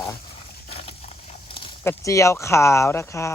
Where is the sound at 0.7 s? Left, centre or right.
Left.